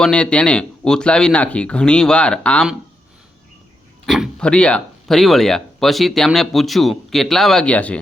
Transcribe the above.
તેણે ઉથલાવી નાખી. ઘણી વાર આમ ફરી વળ્યા પછી તેમણે પૂછ્યું, કેટલા વાગ્યા છે?